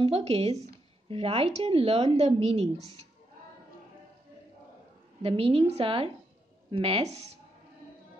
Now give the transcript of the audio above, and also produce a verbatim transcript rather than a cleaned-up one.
Homework is write and learn the meanings. The meanings are mess,